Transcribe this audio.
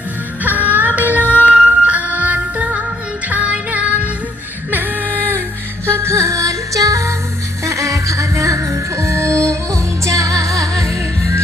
พาไปลองผ่านกล้องถ่ายหนัง แม่ ข้าเขินจัง แต่ข้านั่งภูมิใจ